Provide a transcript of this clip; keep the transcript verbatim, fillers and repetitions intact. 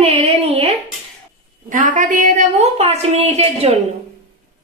নেড়ে নিয়ে ঢাকা দিয়ে দেবো পাঁচ মিনিটের জন্য।